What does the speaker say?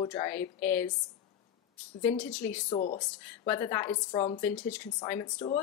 Wardrobe is vintagely sourced, whether that is from vintage consignment stores.